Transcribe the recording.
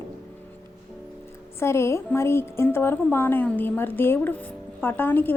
సరే, మరి ఇంతవరకు బాగానే ఉంది. మరి దేవుడు పటానికి.